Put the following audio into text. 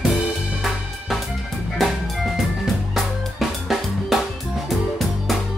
(no speech)